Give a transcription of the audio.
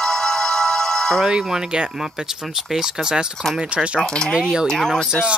I really want to get Muppets from Space because that's the Columbia TriStar home video, even though it's a